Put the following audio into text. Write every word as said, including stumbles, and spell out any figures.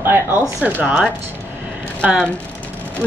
I also got, um,